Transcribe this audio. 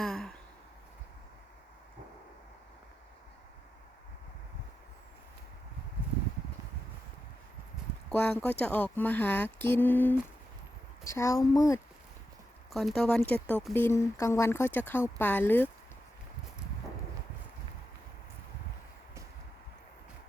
กวางก็จะออกมาหากิน เช้ามืด ก่อนตะวันจะตกดิน กลางวันเขาจะเข้าป่าลึก